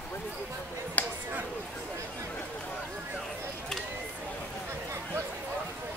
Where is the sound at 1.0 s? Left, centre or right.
Left.